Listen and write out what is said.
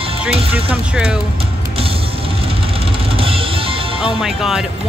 Dreams do come true. Oh my God.